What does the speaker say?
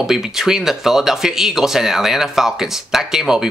Will be between the Philadelphia Eagles and Atlanta Falcons. That game will be